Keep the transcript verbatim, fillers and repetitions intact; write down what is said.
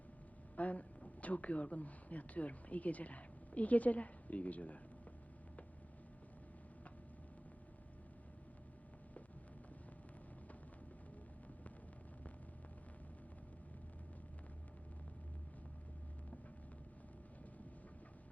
Ben çok yorgunum, yatıyorum. İyi geceler. İyi geceler. İyi geceler.